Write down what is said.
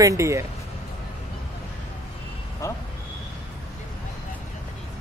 20 है। हाँ।